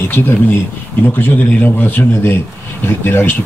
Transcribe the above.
Eccetera. Quindi in occasione dell'inaugurazione della ristrutturazione.